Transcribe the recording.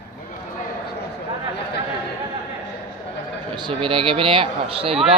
Keçdi bir rəqibini, qarşıda İlqar.